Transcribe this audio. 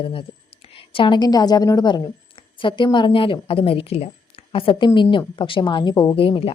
ചാണക്യൻ രാജാവിനോട് പറഞ്ഞു, സത്യം മറഞ്ഞാലും അത് മരിക്കില്ല. അസത്യം മിന്നും, പക്ഷെ മാഞ്ഞു പോവുകയുമില്ല.